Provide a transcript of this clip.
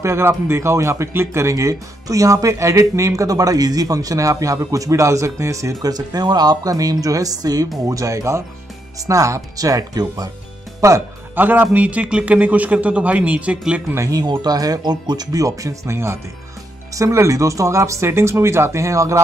पे अगर आपने देखा हो, यहाँ पे क्लिक करेंगे तो यहाँ पे एडिट नेम का तो बड़ा इजी फंक्शन है, आप यहाँ पे कुछ भी डाल सकते हैं, सेव कर सकते हैं और आपका नेम जो है सेव हो जाएगा स्नैपचैट के ऊपर। पर अगर आप नीचे क्लिक करने की कोशिश करते हो तो भाई नीचे क्लिक नहीं होता है और कुछ भी ऑप्शंस नहीं आते। सिमिलरली दोस्तों अगर आप सेटिंग्स में भी जाते हैं, अगर